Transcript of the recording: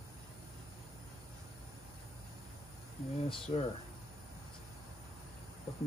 Yes, sir. Looking